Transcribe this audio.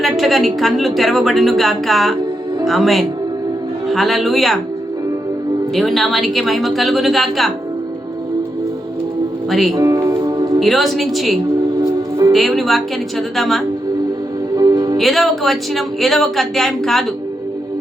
నట్లుగా నీ కన్నులు తెరవబడును గాక. ఆమేన్. హల్లెలూయా. దేవుని నామానికే మహిమ కలుగును గాక. మరి ఈరోజు నుంచి దేవుని వాక్యాన్ని చదువుదామా? ఏదో ఒక వచనం, ఏదో ఒక అధ్యాయం కాదు.